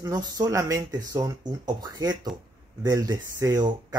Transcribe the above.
No solamente son un objeto del deseo.